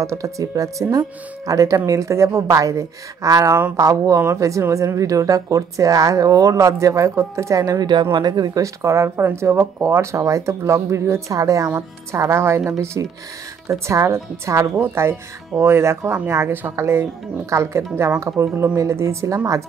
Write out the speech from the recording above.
অতটা চিপড়াচ্ছি না। আর এটা মেলতে যাব বাইরে, আর আমার বাবু আমার পেছন পেছন ভিডিওটা করছে, আর ও লজ্জা পায়, করতে চায় না ভিডিও। আমি অনেক রিকোয়েস্ট করার পর আমি বলছি, বাবা কর, সবাই তো ব্লগ ভিডিও ছাড়ে, আমার ছাড়া হয় না বেশি, তো ছাড়বো। তাই ও দেখো আমি আগে সকালে কালকের জামা কাপড়গুলো মেলে দিয়েছিলাম, আজ।